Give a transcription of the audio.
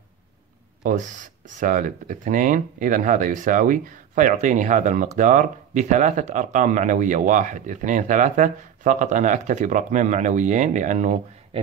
أس سالب 2. إذا هذا يساوي، فيعطيني هذا المقدار بثلاثة أرقام معنوية، 1 2 3. فقط أنا أكتفي برقمين معنويين لأنه.